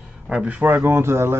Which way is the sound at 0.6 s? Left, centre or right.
Right.